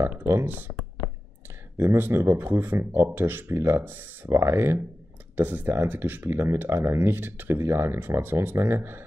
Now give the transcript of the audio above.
Sagt uns, wir müssen überprüfen, ob der Spieler 2, das ist der einzige Spieler mit einer nicht trivialen Informationsmenge,